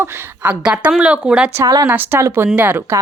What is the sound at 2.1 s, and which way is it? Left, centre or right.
Speech, right.